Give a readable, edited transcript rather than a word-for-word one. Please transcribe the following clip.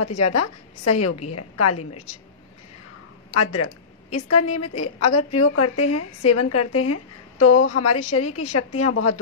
ही ज़्यादा सहयोगी है काली मिर्च। अदरक, इसका नियमित अगर प्रयोग करते हैं, सेवन करते हैं तो हमारे शरीर की शक्तियाँ बहुत।